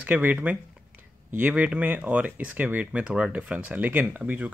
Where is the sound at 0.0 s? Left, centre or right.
Right; by 3.3 s centre.